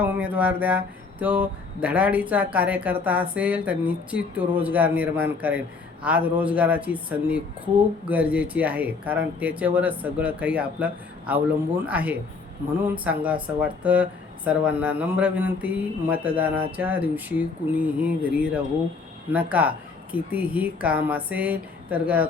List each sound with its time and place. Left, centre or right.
0.0 s speech: centre